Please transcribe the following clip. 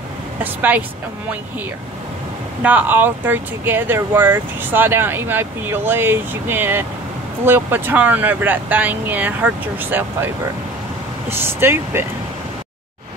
A space and one here. Not all three together where if you slide down, even open your legs, you can flip a turn over that thing and hurt yourself over it. It's stupid.